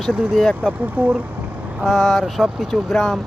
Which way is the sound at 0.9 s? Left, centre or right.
Centre.